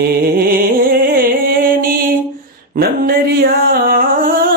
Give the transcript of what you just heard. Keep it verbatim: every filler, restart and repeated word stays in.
நீ நன்னெறியா.